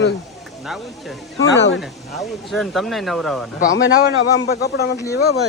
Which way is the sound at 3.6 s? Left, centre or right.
Left.